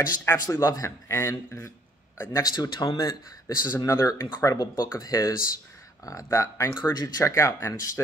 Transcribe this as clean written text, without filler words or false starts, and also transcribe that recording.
I just absolutely love him. And next to Atonement, this is another incredible book of his that I encourage you to check out. And just